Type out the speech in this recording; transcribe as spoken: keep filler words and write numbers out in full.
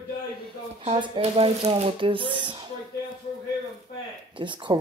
How's everybody doing with this, this